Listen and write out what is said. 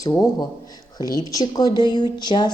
Цього хлібчика дають час.